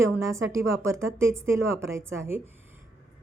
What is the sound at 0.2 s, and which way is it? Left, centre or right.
A woman's voice, centre.